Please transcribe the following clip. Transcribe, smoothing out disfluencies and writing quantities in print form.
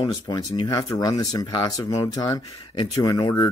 Bonus points, and you have to run this in passive mode time in order.